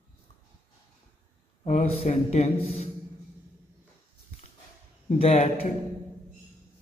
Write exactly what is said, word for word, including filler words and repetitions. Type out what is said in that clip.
A sentence that.